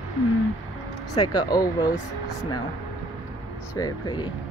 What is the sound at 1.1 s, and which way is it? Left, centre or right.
Speech, centre.